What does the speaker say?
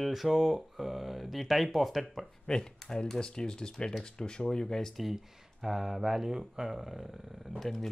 Show the type of that. Wait, I'll just use DisplayText to show you guys the value. Then we'll